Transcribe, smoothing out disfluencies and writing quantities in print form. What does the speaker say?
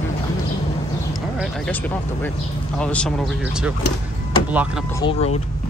All right, I guess we don't have to wait. Oh, there's someone over here too, blocking up the whole road.